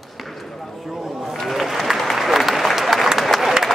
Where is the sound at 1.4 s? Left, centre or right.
Centre.